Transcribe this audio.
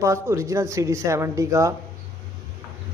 पास original CD70 का।